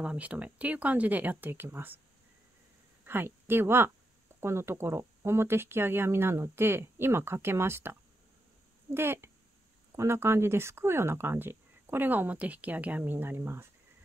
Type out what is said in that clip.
長編み1目っていう感じでやっていきます。はい。では、ここのところ、表引き上げ編みなので、今かけました。で、こんな感じですくうような感じ。これが表引き上げ編みになります。